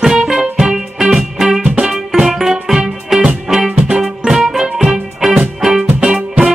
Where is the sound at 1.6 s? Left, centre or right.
Centre.